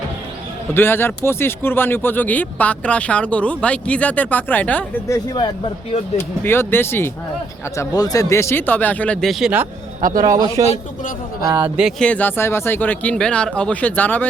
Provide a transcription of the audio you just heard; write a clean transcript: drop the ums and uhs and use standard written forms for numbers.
2025 কুরবানি উপযোগী পাকড়া ষাঁড় গরু। ভাই, কি জাতের পাকড়া এটা? এটা দেশি ভাই, একবার পিওর দেশি। পিওর দেশি। আচ্ছা, বলছে দেশি, তবে আসলে দেশি না। আপনারা অবশ্যই দেখে যাচাই বাছাই করে কিনবেন আর অবশ্যই জানাবেন।